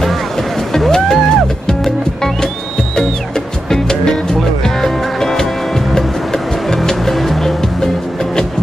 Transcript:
Very fluid.